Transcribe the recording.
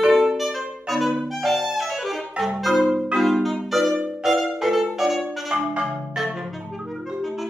(no speech)